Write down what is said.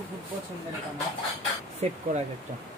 খুব পছন্দের একটা মাছ, সেট করা একটা।